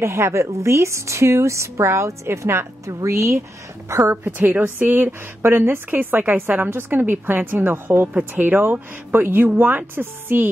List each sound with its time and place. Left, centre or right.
0.0 s a woman's voice: right
4.1 s a woman's voice: right
8.1 s a woman's voice: right